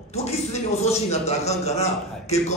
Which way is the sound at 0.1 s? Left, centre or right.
Centre.